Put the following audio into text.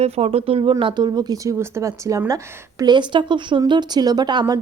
Photo তুলবো না তুলবো কিছুই বুঝতে পারছিলাম না। প্লেসটা খুব সুন্দর ছিল, বাট আমার।